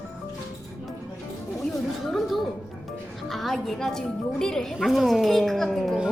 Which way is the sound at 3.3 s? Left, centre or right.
Centre.